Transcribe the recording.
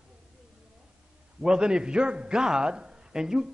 Well, then if you're God and you